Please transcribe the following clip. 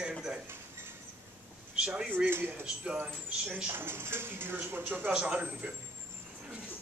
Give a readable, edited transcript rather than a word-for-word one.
That Saudi Arabia has done essentially in 50 years what took us 150.